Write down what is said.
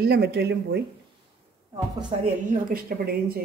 എല്ലാ മെറ്റീരിയലും പോയി. ഓഫർ സാരി എല്ലാവർക്കും ഇഷ്ടപ്പെടുകയും ചെയ്യും.